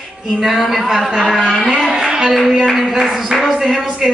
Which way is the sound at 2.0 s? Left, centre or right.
Right.